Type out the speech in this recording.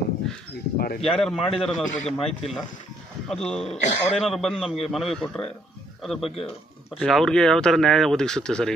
ಯಾರ್ಯಾರು ಮಾಡಿದಾರೆ ಅನ್ನೋದ್ರ ಬಗ್ಗೆ ಮಾಹಿತಿ ಇಲ್ಲ. ಅದು ಅವರೇನಾದ್ರು ಬಂದು ನಮಗೆ ಮನವಿ ಕೊಟ್ಟರೆ ಅದ್ರ ಬಗ್ಗೆ. ಈಗ ಅವ್ರಿಗೆ ಯಾವ ಥರ ನ್ಯಾಯ ಒದಗಿಸುತ್ತೆ ಸರ್?